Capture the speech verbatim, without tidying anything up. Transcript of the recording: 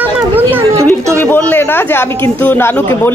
তুমি তুমি বললে না যে আমি কিন্তু নানুকে বলি।